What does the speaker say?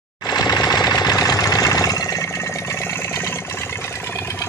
(no speech)